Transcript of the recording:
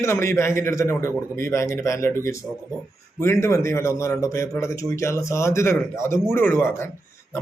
നമ്മൾ ഈ ബാങ്കിന്റെ അടുത്ത് തന്നെ കൊണ്ടുപോയി കൊടുക്കും. ഈ ബാങ്കിന്റെ പാനൽ അഡ്വക്കേറ്റ്സ് നോക്കുമ്പോൾ വീണ്ടും എന്ത് ചെയ്യും, അല്ല ഒന്നോ രണ്ടോ പേപ്പറുകളൊക്കെ ചോദിക്കാനുള്ള സാധ്യതകളുണ്ട്. അതും കൂടി ഒഴിവാക്കാൻ.